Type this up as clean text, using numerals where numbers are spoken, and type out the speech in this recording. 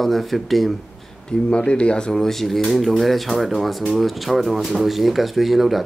2015ဒီမောက်တိတ်လေးဆိုလို့ရှိရင်လွန်ခဲ့တဲ့6ရက်တုန်းကဆိုလို့6ရက်တုန်းကဆိုလို့ရှိရင် castration လုပ်တာ။